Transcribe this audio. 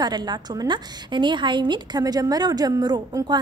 አይደላችሁም። እና እኔ ሀይሚን ከመጀመሪያው ጀምሮ እንኳን